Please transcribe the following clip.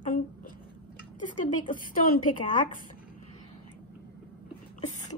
I'm just gonna make a stone pickaxe.